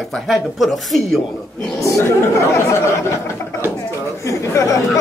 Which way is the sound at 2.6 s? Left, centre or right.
Left.